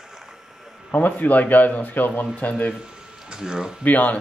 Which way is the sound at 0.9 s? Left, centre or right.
Left.